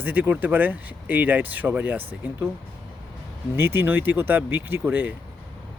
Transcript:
রাজনীতি করতে পারে, এই রাইটস সবারই আছে, কিন্তু নীতি নৈতিকতা বিক্রি করে।